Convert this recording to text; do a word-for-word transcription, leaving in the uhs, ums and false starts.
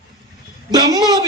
Brahma.